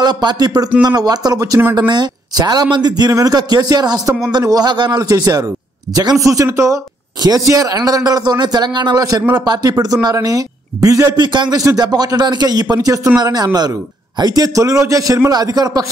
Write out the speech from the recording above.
Party పెడుతుందన్న వార్తలు వచ్చిన వెంటనే చాలా మంది దీని వెనుక కేసీఆర్ హస్తం ఉందని ఊహాగానాలు చేశారు. జగన్ సూచనతో కేసీఆర్ అండదండలతోనే తెలంగాణలో షర్మిల పార్టీ పెడుతున్నారని, బీజేపీ కాంగ్రెస్ ను దెబ్బకొట్టడానికే ఈ పని చేస్తున్నారని అన్నారు. అయితే తొలి రోజే షర్మిల అధికార పక్ష